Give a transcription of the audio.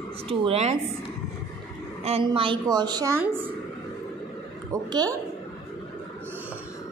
Students, and my questions. Okay.